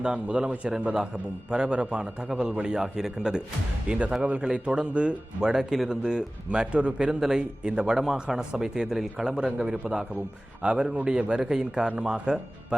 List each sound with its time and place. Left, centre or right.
0.0 s a man's voice: centre